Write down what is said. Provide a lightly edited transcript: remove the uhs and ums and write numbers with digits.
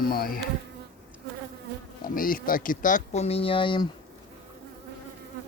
Немає. А ми їх так і так поміняємо.